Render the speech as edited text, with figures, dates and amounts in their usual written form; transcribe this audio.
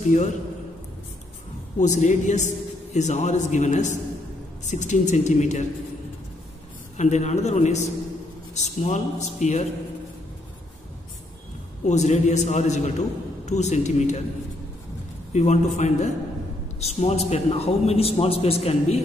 Sphere whose radius is r is given as 16 centimeter, and then another one is small sphere whose radius r is equal to 2 centimeter. We want to find the small sphere. Now how many small spheres can be